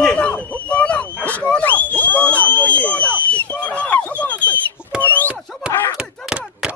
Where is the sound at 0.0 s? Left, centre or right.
Centre.